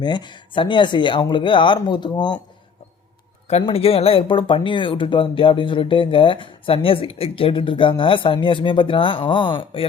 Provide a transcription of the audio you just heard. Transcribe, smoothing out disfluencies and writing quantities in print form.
சன்னியாசி அவங்களுக்கு ஆறுமுகத்துக்கும் கண்மணிக்கும் எல்லாம் ஏற்பாடும் பண்ணி விட்டுட்டு வந்துட்டியா அப்படின்னு சொல்லிட்டு இங்கே சன்னியாசி கேட்டுட்டு இருக்காங்க. சன்னியாசியுமே பார்த்தீங்கன்னா.